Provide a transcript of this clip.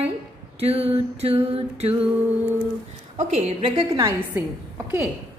2 2 2. Okay, recognizing. Okay.